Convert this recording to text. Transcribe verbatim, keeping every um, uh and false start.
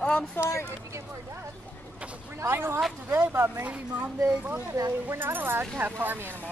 Oh, I'm sorry. If you get more doves. I don't have today, but maybe Monday, Tuesday. We're not allowed to have farm animals.